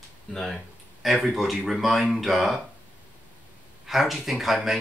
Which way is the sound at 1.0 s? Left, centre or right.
Centre.